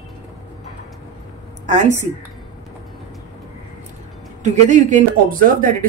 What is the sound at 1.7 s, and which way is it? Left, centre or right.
Speech, right.